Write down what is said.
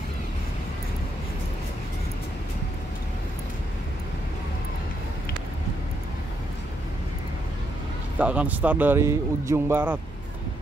Kita akan start dari ujung barat.